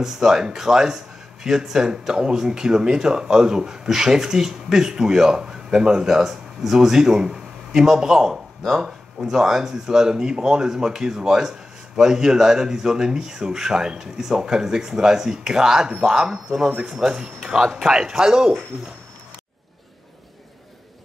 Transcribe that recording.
Da im Kreis 14.000 Kilometer, also beschäftigt bist du ja, wenn man das so sieht, und immer braun. Ne? Unser Eins ist leider nie braun, ist immer käseweiß, weil hier leider die Sonne nicht so scheint. Ist auch keine 36 Grad warm, sondern 36 Grad kalt. Hallo!